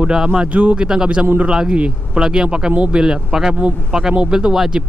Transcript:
Udah maju kita nggak bisa mundur lagi, apalagi yang pakai mobil ya. Pakai mobil tuh wajib.